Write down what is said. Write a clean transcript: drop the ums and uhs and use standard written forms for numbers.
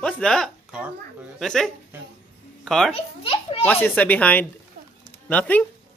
What's that? Car. Let me see. Car? It's different. What's inside behind? Nothing?